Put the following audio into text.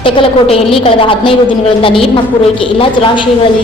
ತೆಕ್ಕಲಕೋಟೆಯಲ್ಲಿ ಕಳೆದ 15 ದಿನಗಳಿಂದ ನೀರಿನ ಪೂರೈಕೆ ಇಲ್ಲ. ಜಲಾಶಯಗಳಲ್ಲಿ.